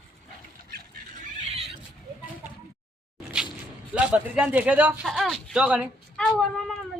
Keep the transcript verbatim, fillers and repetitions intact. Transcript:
લા ભત્રીજાને દેખે તો? હા. ચો કને? આ વરમામાં.